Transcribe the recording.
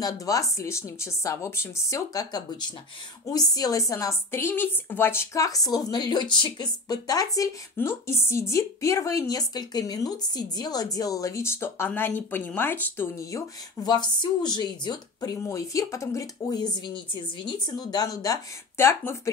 На 2 с лишним часа. В общем, все как обычно. Уселась она стримить в очках, словно летчик-испытатель. Ну и сидит первые несколько минут, сидела, делала вид, что она не понимает, что у нее вовсю уже идет прямой эфир. Потом говорит: ой, извините, извините, ну да, ну да, так мы в